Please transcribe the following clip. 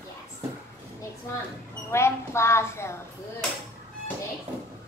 Yes. Next one. Grandfather. Good. Next.